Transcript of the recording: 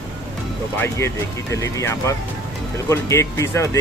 तो भाई ये देखिए जलेबी यहाँ पर बिल्कुल एक पीस है।